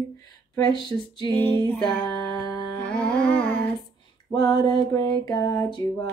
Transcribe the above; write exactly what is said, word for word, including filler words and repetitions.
Precious Jesus, what a great God you are.